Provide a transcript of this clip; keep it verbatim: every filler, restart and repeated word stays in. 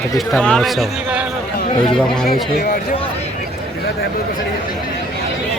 પ્રતિષ્ઠા મહોત્સવ યોજવામાં આવે છે.